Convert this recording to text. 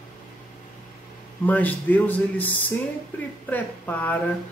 Mas Deus, ele sempre prepara